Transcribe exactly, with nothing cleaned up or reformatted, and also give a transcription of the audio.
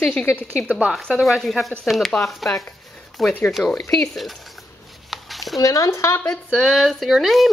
You get to keep the box. Otherwise, you have to send the box back with your jewelry pieces. And then on top it says your name.